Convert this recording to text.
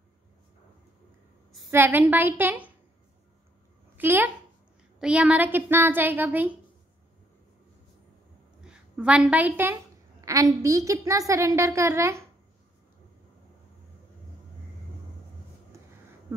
7/10। Clear? तो ये हमारा कितना आ जाएगा भाई, 1/10। एंड बी कितना सरेंडर कर रहा है?